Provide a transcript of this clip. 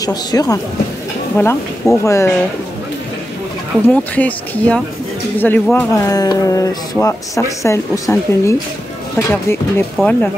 Chaussures. Voilà, pour montrer ce qu'il y a. Vous allez voir soit Sarcelles ou Saint-Denis. Regardez les poêles.